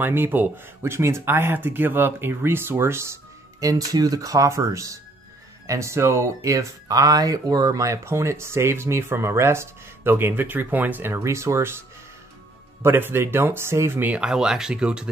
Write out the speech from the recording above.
My meeple, which means I have to give up a resource into the coffers. And so if I or my opponent saves me from arrest, they'll gain victory points and a resource. But if they don't save me, I will actually go to the